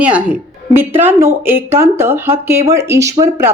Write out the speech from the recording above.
आहे. मित्रांनो, एकांत हा केवळ ईश्वर.